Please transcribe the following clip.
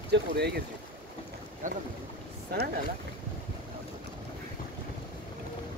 Gidecek oraya girecek. Nereden biliyorsun? Sana ne lan?